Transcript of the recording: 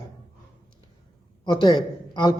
অতএব আলফা।